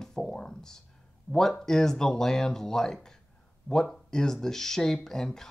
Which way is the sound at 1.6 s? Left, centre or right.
Centre.